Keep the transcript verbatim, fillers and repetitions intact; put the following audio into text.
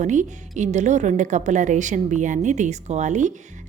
ఇందులో రెండు కప్పుల రేషన్ బియ్యాన్ని తీసుకోవాలి.